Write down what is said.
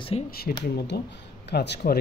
সেটির মতো কাজ করে।